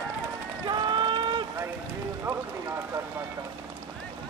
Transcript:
第16組がスタートしました。